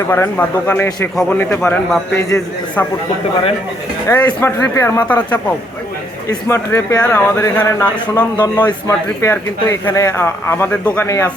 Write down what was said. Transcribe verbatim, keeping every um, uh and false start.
পারেন বা দোকানে এসে খবর নিতে পারেন বা পেজে সাপোর্ট করতে পারেন। এই স্মার্ট রিপেয়ার, মাথার চাপাও। স্মার্ট রিপেয়ার আমাদের এখানে না সুনামধন্য স্মার্ট রিপেয়ার কিন্তু এখানে আ, আমাদের দোকানেই আছে।